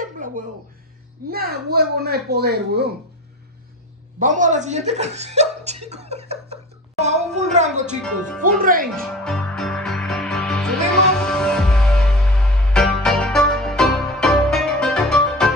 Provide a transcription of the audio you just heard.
Tiembla, huevón. Nada, huevo, nada de poder, huevón. Vamos a la siguiente canción, chicos. A un full rango, chicos. Full range. Subimos.